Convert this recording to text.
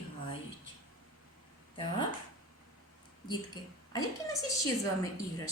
Гають. Так? Дітки, а які у нас іще з вами іграшки?